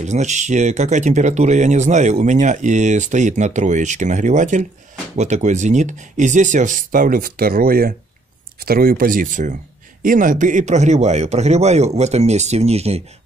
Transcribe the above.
Значит, какая температура, я не знаю. У меня и стоит на троечке нагреватель. Вот такой зенит. И здесь я ставлю вторую позицию. И прогреваю. Прогреваю в этом месте, в нижней.